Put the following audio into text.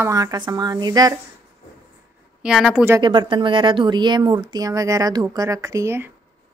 वहाँ का सामान इधर। याना पूजा के बर्तन वगैरह धो रही है, मूर्तियाँ वगैरह धोकर रख रही है।